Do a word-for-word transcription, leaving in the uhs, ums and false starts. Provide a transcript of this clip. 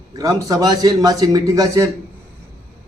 ग्रामसभा असेल, मासिक मिटिंग असेल.